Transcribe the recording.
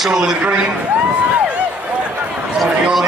School in green. Taking on